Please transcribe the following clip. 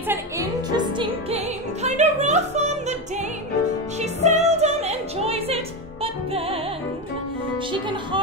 It's an interesting game, kinda rough on the dame. She seldom enjoys it, but then she can.